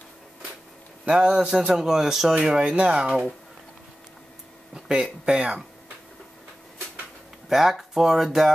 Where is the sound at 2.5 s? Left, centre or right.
Right.